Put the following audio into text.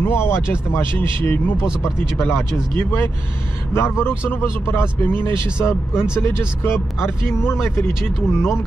Nu au aceste mașini și ei nu pot să participe la acest giveaway, dar vă rog să nu vă supărați pe mine și să înțelegeți că ar fi mult mai fericit un om.